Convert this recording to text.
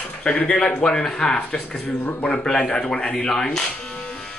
So I'm going to go like 1.5 just because we want to blend it. I don't want any lines.